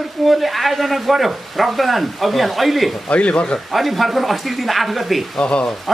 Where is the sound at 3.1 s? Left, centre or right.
Left.